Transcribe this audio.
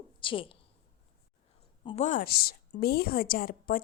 છે. વર્ષ 2000.